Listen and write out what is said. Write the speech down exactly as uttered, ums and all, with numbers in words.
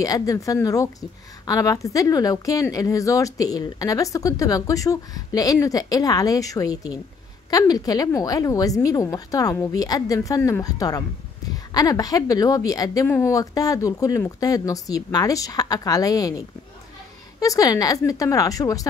بيقدم فن راقي، أنا بعتذر له لو كان الهزار تقل، أنا بس كنت بنكشه لأنه تقلها عليا شويتين. كمل كلامه وقال هو زميله محترم وبيقدم فن محترم، أنا بحب اللي هو بيقدمه، هو اجتهد والكل مجتهد نصيب، معلش حقك عليا يا نجم. يذكر ان أزمة تامر عاشور وحسام.